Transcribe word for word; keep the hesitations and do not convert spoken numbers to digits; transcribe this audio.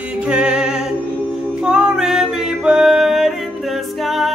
Can for every bird in the sky.